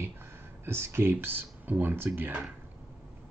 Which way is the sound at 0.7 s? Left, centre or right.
Right.